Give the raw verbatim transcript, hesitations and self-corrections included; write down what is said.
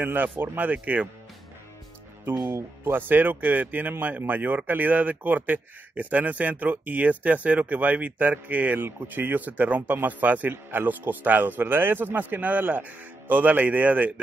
En la forma de que tu, tu acero que tiene ma- mayor calidad de corte está en el centro y este acero que va a evitar que el cuchillo se te rompa más fácil a los costados, ¿verdad? Eso es más que nada la, toda la idea de, de